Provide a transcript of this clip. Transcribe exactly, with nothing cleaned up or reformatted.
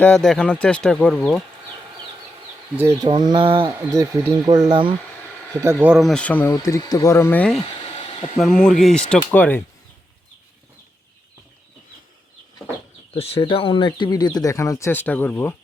এটা দেখানোর চেষ্টা করব যে ঝর্ণা যে ফিটিং করলাম সেটা গরমের সময় অতিরিক্ত গরমে আপনার মুরগি স্টক করে, তো সেটা অন্য একটি ভিডিওতে দেখানোর চেষ্টা করব।